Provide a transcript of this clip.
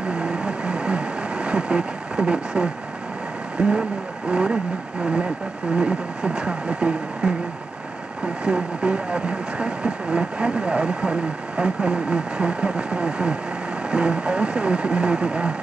I en mindre by i Quebec-provinsen. Yderligere otte lig blev mandag fundet i den centrale del af byen. Politiet vurderer, at 50 personer kan være omkommet i togkatastrofen. Men årsagen til ulykken er